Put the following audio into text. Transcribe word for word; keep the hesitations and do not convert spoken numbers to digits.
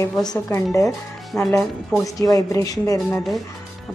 ഫ്ലേവേഴ്സൊക്കെ ഉണ്ട്, നല്ല positive vibration തരുന്നത്.